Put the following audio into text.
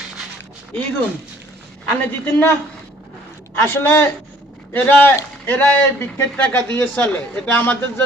ইগুন আনে দিতেন না। আসলে এরা এরা এই ভিক্ষের টাকা দিয়ে চলে, এটা আমাদের।